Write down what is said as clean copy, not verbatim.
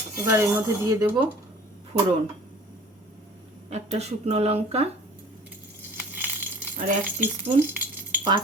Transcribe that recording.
এবার এর মধ্যে দিয়ে দেব ফোড়ন, একটা শুকনো লঙ্কা আর 1 স্পুন।